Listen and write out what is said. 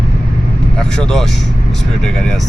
110 স্পিডে গাড়ি আছে।